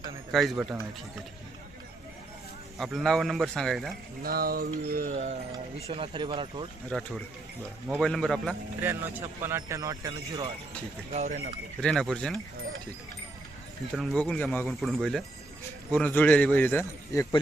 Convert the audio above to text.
काहीच बटा नाही. ठीक आहे, ठीक आहे. आपलं नाव आणि नंबर सांगा एकदा. नाव विश्वनाथ हरिबा राठोड. राठोड, बरं. मोबाईल नंबर आपला? 9356989808. ठीक आहे. गाव रेणापूर. रेणापूरचे ना? ठीक आहे. मित्रांनो, बघून घ्या मागून पुढून बैल. पूर्ण जुळलेली बैल इथं एक.